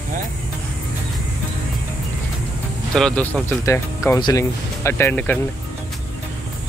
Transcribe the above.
चलो दोस्तों हम चलते हैं काउंसलिंग अटेंड करने।